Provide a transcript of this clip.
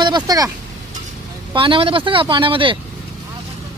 बसतं का पाण्यामध्ये? बसतं का पाण्यामध्ये?